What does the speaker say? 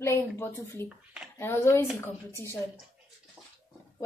Playing bottle flip, and I was always in competition.